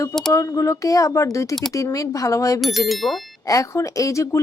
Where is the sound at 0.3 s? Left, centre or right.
Left.